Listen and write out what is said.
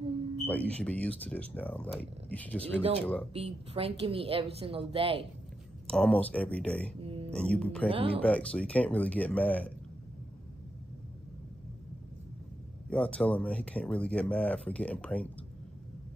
Like, you should be used to this now. Like, you should just really chill out. Be pranking me every single day. Almost every day. And you be pranking me back, so you can't really get mad. Y'all tell him, man, he can't really get mad for getting pranked.